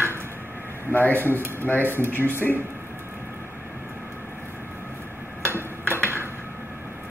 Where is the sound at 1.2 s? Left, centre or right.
Right.